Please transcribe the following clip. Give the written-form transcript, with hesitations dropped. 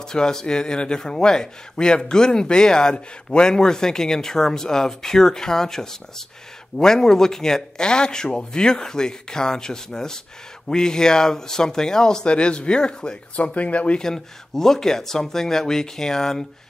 To us in a different way. We have good and bad when we're thinking in terms of pure consciousness. When we're looking at actual, wirklich consciousness, we have something else that is wirklich, something that we can look at, something that we can